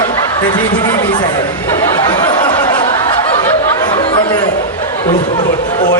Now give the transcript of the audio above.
ในที่ที่พี่มีแสง โอเค โอ้ย